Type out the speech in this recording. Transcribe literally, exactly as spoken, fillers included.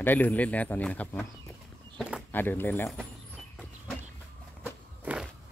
ได้เดินเล่นแล้วตอนนี้นะครับเนาะ เดินเล่นแล้ว